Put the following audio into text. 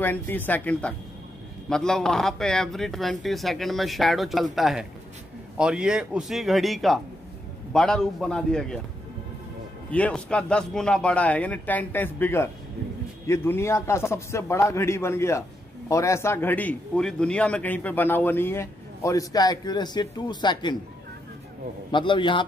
20 second तक, मतलब वहां पे एवरी 20 सेकंड में शैडो चलता है। और ये उसी घड़ी का बड़ा रूप बना दिया गया, ये उसका 10 गुना बड़ा है, यानी 10 टाइम्स बिगर। ये दुनिया का सबसे बड़ा घड़ी बन गया और ऐसा घड़ी पूरी दुनिया में कहीं पे बना हुआ नहीं है। और इसका एक्यूरेसी 2 सेकंड, मतलब यहाँ।